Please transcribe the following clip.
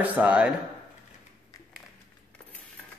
Side.